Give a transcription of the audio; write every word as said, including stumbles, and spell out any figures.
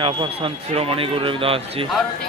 यहाँ पर संत शिरोमणि गुरु रविदास जी।